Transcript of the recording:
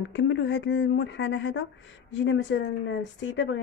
نكملوا هذا المنحنى هذا. جينا مثلا السيدة بغينا.